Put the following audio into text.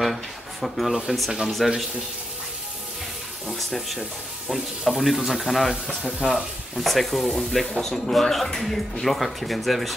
Folgt mir alle auf Instagram, sehr wichtig. Auf Snapchat. Und abonniert unseren Kanal, SKK und Seko und Black Boss und Courage. Und Glocke aktivieren, sehr wichtig.